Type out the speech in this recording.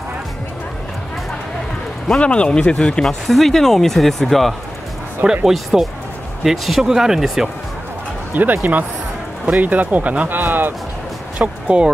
まだまだお店続きます。続いてのお店ですが、これ美味しそうで試食があるんですよ。いただきます。これいただこうかな。チョコ。